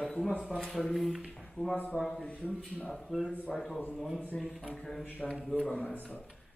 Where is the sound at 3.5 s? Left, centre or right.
Centre.